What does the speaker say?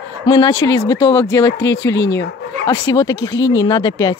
Мы начали из бытовок делать третью линию, а всего таких линий надо 5.